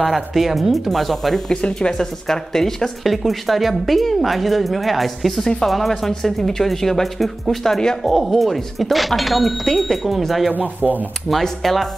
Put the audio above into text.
Barateia muito mais o aparelho, porque se ele tivesse essas características, ele custaria bem mais de R$ 2.000. Isso sem falar na versão de 128 GB que custaria horrores. Então a Xiaomi tenta economizar de alguma forma, mas ela